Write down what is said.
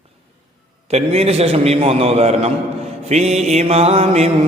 തൻവീന് ശേഷം മീമ വന്ന ഉദാഹരണം ഫീ ഇമാമിൻ.